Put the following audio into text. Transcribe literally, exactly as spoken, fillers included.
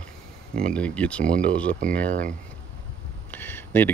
I'm gonna get some windows up in there and need to